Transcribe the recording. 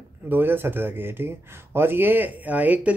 2017 की है, ठीक है। और ये एक।